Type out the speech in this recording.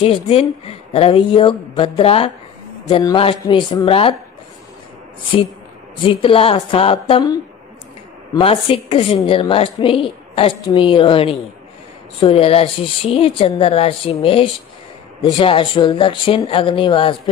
विशेष दिन रवि योग, भद्रा, जन्माष्टमी सम्राट, शीतला सातम, मासिक कृष्ण जन्माष्टमी, अष्टमी रोहिणी। सूर्य राशि सिंह, चंद्र राशि मेष, दिशा शूल दक्षिण, अग्निवास।